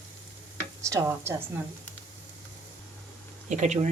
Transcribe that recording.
Stove off చేస్తున్నాను. ఇక్కడ చూడండి.